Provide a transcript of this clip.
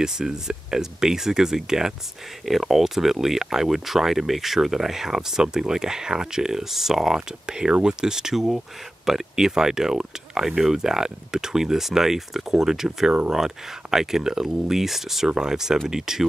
This is as basic as it gets, and ultimately I would try to make sure that I have something like a hatchet and a saw to pair with this tool. But if I don't, I know that between this knife, the cordage, and ferro rod, I can at least survive 72